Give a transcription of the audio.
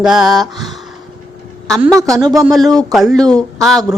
అమ్మ కనుబొమ్మలు కళ్ళు ఆ.